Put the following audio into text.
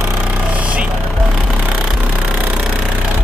Shit.